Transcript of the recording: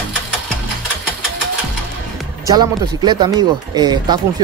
Ya la motocicleta, amigos, está funcionando.